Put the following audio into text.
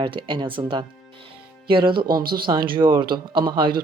En azından. Yaralı omzu sancıyordu ama haydut.